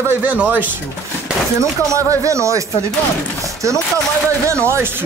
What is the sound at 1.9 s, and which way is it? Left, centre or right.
Speech, right.